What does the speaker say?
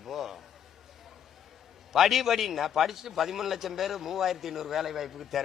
இப்போ படின்னா படிச்சுட்டு 13 லட்சம் பேர் 3500 வேலை வாய்ப்புக்கு.